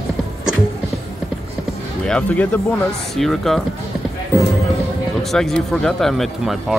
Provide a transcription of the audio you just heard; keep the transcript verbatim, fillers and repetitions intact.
We have to get the bonus, Eureka. Looks like you forgot I met to my power.